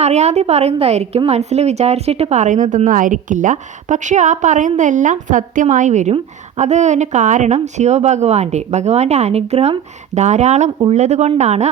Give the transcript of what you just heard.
അറിയാതെ പറയുന്നതായിരിക്കും, മനസ്സിൽ വിചാരിച്ചിട്ട് പറയുന്നതൊന്നും ആയിരിക്കില്ല. പക്ഷേ ആ പറയുന്നതെല്ലാം സത്യമായി വരും. അതിന് കാരണം ശിവഭഗവാന്റെ അനുഗ്രഹം ധാരാളം ഉള്ളത് കൊണ്ടാണ്.